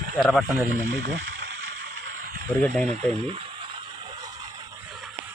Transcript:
ఎర్రపట్టడం జరిగిందండి. ఇది వరిగడ్డ అయినట్టు అయింది.